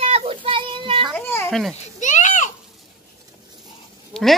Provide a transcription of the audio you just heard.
ভূত পালিয়ে। নে।